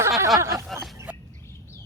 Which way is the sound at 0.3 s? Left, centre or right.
Right.